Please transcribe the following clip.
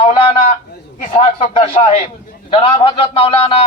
মাওলানা ইসহাক সফদার সাহেব, জনাব হযরত মাওলানা।